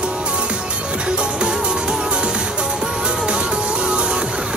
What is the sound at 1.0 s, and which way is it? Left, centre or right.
Music, right.